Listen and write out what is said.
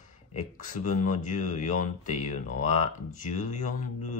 X 分の14っていうのは14ルー